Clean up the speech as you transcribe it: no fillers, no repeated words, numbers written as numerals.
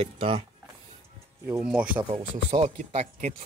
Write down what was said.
Tá? Eu vou mostrar pra vocês. O sol aqui tá quente.